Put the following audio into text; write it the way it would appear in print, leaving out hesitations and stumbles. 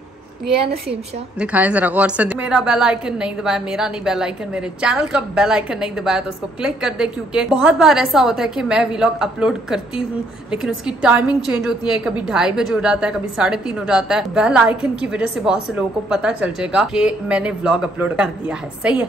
ये है नसीम शाह। दिखाएं जरा गौर से। मेरा बेल आइकन नहीं दबाया, मेरा नहीं बेल आइकन, मेरे चैनल का बेल आइकन नहीं दबाया तो उसको क्लिक कर दे, क्योंकि बहुत बार ऐसा होता है कि मैं व्लॉग अपलोड करती हूँ लेकिन उसकी टाइमिंग चेंज होती है, कभी 2:30 बजे हो जाता है, कभी 3:30 हो जाता है। बेल आइकन की वजह से बहुत से लोगों को पता चल जाएगा कि मैंने व्लॉग अपलोड कर दिया है। सही है।